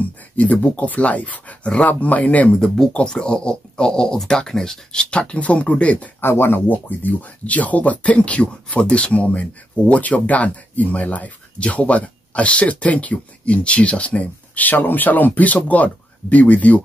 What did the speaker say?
In the book of life. Rub my name in the book of darkness. Starting from today, I want to walk with you. Jehovah, thank you for this moment, for what you have done in my life. Jehovah, I say thank you in Jesus' name. Shalom, shalom. Peace of God be with you.